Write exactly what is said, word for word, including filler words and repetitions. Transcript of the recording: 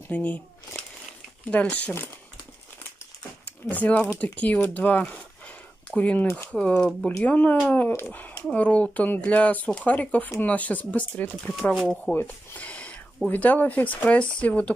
На ней. Дальше взяла вот такие вот два куриных бульона Роллтон для сухариков. У нас сейчас быстро эта приправа уходит. Увидала в Фикс-прайсе вот.